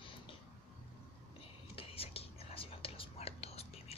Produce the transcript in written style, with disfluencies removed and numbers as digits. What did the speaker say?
¿Qué dice aquí? En la ciudad de los muertos, vivir.